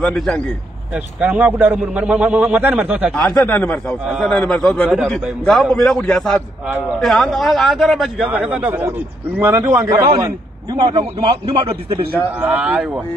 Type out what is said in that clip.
Ndechange. Kana mwakudaro mwatani mari dzawo dzacho. Handisati ndane mari dzawo, handisati ndane mari dzawo, ndikuti ngaambomira kudya sadza. Angaramba achidya sadza akasati ndazwa kuti mwana ndiwange. Baba onini ndimwado disturb. Aiwa.